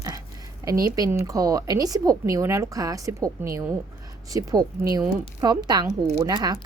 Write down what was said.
อันนี้เป็นคอ อันนี้ 16 นิ้วนะลูกค้า 16 นิ้ว 16 นิ้ว พร้อมต่างหูนะคะ